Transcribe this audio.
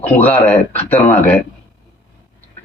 खूंखार है, खतरनाक है।